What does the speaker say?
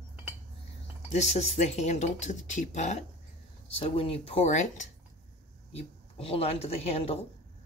This is the handle to the teapot. So when you pour it, you hold on to the handle.